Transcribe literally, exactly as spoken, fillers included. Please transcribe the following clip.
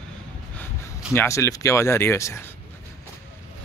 यहाँ से लिफ्ट की आवाज़ आ रही है वैसे।